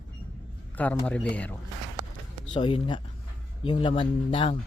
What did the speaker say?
Karma Revero. So ayun nga, yung laman ng